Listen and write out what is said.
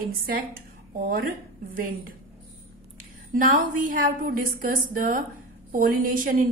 Insect or wind. Now we have to discuss the pollination in.